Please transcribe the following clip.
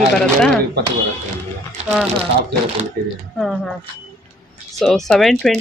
ಬರುತ್ತಾ? 20 ಬರುತ್ತೆ ನಿಮಗೆ. ಸಾಫ್ಟ್ ಇರುತ್ತೆ ಮೆಟೀರಿಯಲ್. ಹಾಂ ಹಾಂ ಸೊ 720.